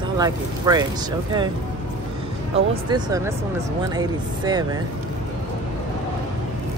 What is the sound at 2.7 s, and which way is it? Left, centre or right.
Speech, centre.